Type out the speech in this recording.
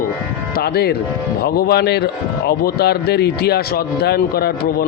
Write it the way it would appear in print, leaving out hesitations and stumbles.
তাদের ভগবানের অবতারদের ইতিহাস অধ্যয়ন করার প্রবণতা।